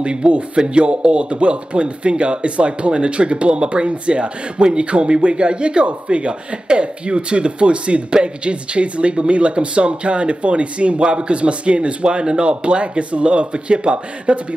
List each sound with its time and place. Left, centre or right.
0.0 s speech: right